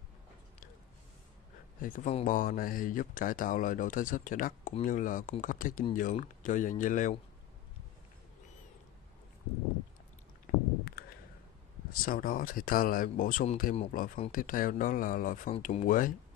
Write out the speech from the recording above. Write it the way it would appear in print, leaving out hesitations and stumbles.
Thì cái phân bò này thì giúp cải tạo lại độ tơi xốp cho đất cũng như là cung cấp chất dinh dưỡng cho dàn dây leo. Sau đó thì ta lại bổ sung thêm một loại phân tiếp theo, đó là loại phân trùng quế.